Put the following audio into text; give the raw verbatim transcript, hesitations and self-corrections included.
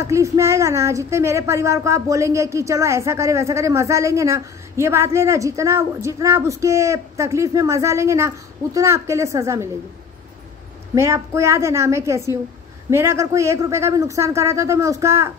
तकलीफ में आएगा ना, जितने मेरे परिवार को आप बोलेंगे कि चलो ऐसा करें वैसा करें, मज़ा लेंगे ना, ये बात लेना, जितना जितना आप उसके तकलीफ में मज़ा लेंगे ना, उतना आपके लिए सज़ा मिलेगी। मेरा आपको याद है ना मैं कैसी हूँ। मेरा अगर कोई एक रुपये का भी नुकसान करा था तो मैं उसका।